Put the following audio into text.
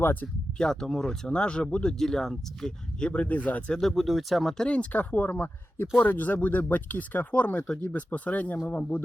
25-му році у нас вже будуть ділянки гібридизації, де буде оця материнська форма, і поруч вже буде батьківська форма, і тоді безпосередньо ми вам будемо.